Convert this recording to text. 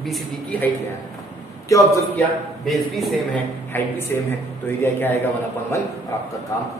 BCD की height ले आया। क्या ऑब्जर्व किया, बेस भी सेम है, हाइट भी सेम है, तो एरिया क्या आएगा 1/1 और आपका काम।